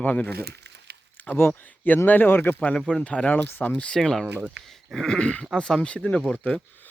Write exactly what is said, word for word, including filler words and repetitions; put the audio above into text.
പറഞ്ഞിട്ടുണ്ട്. അപ്പോൾ എന്നാലും അവർക്ക് പലപ്പോഴും ധാരാളം സംശയങ്ങളാണുള്ളത്. ആ സംശയത്തിന്റെ പുറത്ത്.